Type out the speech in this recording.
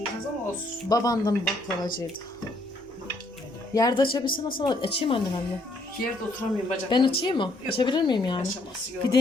Ama olsun. Baban da mı baklavacıydı? Yerde açabilsin, nasıl açayım anne ben de. Yerde oturamıyorum bacaklarım. Ben açayım mı? Açabilir miyim yani? Açamazsın. Yok. Bir.